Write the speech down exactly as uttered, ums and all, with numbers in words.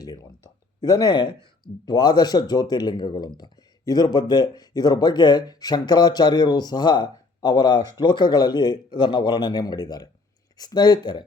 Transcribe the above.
ಇರುವಂಥದ್ದು. ಇದನ್ನೇ ದ್ವಾದಶ ಜ್ಯೋತಿರ್ಲಿಂಗಗಳು ಅಂತ. ಇದ್ರ ಬಗ್ಗೆ ಇದರ ಬಗ್ಗೆ ಶಂಕರಾಚಾರ್ಯರು ಸಹ ಅವರ ಶ್ಲೋಕಗಳಲ್ಲಿ ಇದನ್ನು ವರ್ಣನೆ ಮಾಡಿದ್ದಾರೆ. ಸ್ನೇಹಿತರೆ.